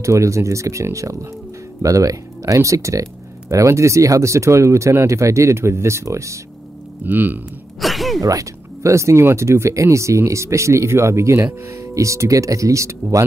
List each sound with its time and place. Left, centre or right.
0.0 s speech: right
1.8 s speech: right
7.1 s speech: right
7.8 s a sound: centre
8.2 s speech: right